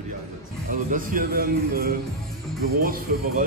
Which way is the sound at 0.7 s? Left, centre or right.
Right.